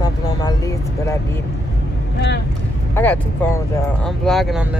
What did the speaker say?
Something on my list, but I didn't. I got two phones, y'all. I'm vlogging on the